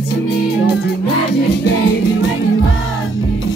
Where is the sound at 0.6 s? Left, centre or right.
Left.